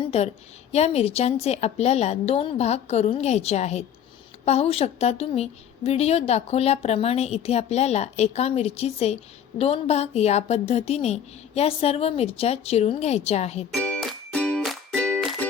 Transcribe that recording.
नंतर या मिरच्यांचे आपल्याला दोन भाग करून घ्यायचे आहेत. पाहू शकता तुम्ही, व्हिडिओ दाखवल्याप्रमाणे इथे आपल्याला एका मिरचीचे दोन भाग या पद्धतीने या सर्व मिरच्या चिरून घ्यायच्या आहेत.